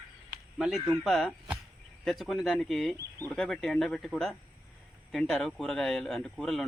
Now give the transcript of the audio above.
మళ్ళీ దుంప తెచ్చుకుని దానికి ఉడకబెట్టి ఎండబెట్టి కూడా తింటారు కూరగాయలు అంటే కూరలు.